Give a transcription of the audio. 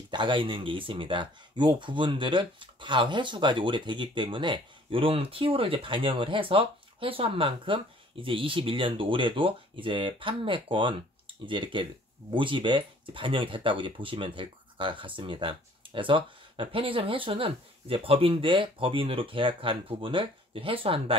나가 있는 게 있습니다. 요 부분들을 다 회수가 이제 오래 되기 때문에 요런 TO를 이제 반영을 해서 회수한 만큼 이제 21년도 올해도 이제 판매권 이제 이렇게 모집에 이제 반영이 됐다고 이제 보시면 될 것 같습니다. 그래서 편의점 회수는 이제 법인 대 법인으로 계약한 부분을 회수한다.